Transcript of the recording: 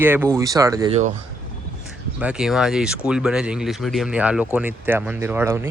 જગ્યાએ બહુ વિશાળ છે જો. બાકી એમાં જે સ્કૂલ બને છે ઇંગ્લિશ મીડિયમની, આ લોકોની જ, ત્યાં મંદિરવાળાઓની.